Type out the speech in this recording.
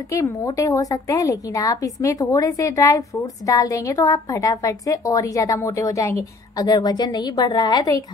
के मोटे हो सकते हैं, लेकिन आप इसमें थोड़े से ड्राई फ्रूट्स डाल देंगे तो आप फटाफट से और ही ज्यादा मोटे हो जाएंगे। अगर वजन नहीं बढ़ रहा है तो एक